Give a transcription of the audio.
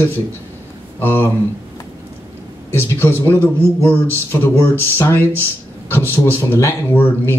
Is because one of the root words for the word science comes to us from the Latin word meaning.